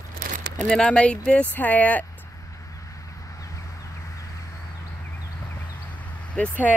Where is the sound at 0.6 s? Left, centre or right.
Centre.